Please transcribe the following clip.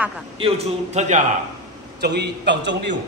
又出特价了，周一到周六。